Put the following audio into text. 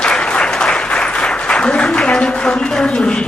Nursing Cadet Kavita Joshi.